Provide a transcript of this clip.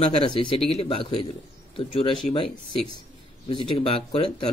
আকার আছে, এই সাইডে গেলে ভাগ হয়ে যাবে। তো 84/6 যদি এটাকে ভাগ করেন তাহলে।